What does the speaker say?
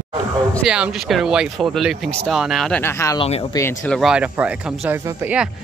So yeah, I'm just going to wait for the Looping Star now. I don't know how long it'll be until a ride operator comes over, but yeah,